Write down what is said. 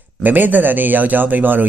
မိမိသဏ္ဌာန်နှင့်ယောက်ျားမိန်းမတို့။